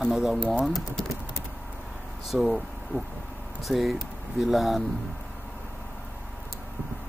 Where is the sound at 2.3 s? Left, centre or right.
Right.